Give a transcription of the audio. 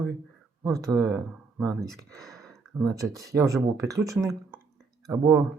Можете на англійській. Значить, я вже був підключений, або